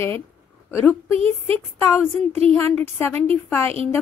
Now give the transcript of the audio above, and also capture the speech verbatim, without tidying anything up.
Rupees six thousand three hundred seventy-five in the.